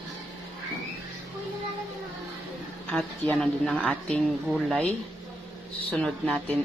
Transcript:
At yan na din ang ating gulay. Susunod natin.